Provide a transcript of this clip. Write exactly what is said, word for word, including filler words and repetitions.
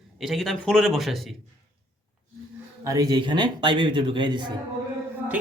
এটা কিন্তু আমি ফ্লোরে বসাইছি, আর এই যে এখানে পাইপের ভিতরে ঢুকাই দিছি। ঠিক।